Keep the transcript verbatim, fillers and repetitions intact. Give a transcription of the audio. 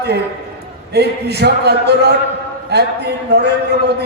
এই কৃষক আন্দোলন একদিন নরেন্দ্র মোদী।